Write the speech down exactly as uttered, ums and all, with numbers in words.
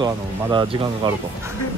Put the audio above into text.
あのまだ時間かかると。